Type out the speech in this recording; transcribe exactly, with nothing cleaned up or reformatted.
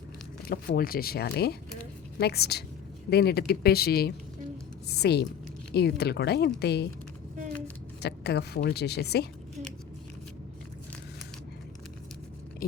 ఇట్లా ఫోల్డ్ చేసేయాలి. నెక్స్ట్ దీన్ని ఇటు తిప్పేసి సేమ్ ఈ ఇవతలు కూడా ఇంతే చక్కగా ఫోల్డ్ చేసేసి.